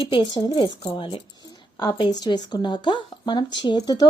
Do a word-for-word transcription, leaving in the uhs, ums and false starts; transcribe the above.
ఈ పేస్ట్ అనేది వేసుకోవాలి. ఆ పేస్ట్ వేసుకున్నాక మనం చేతితో.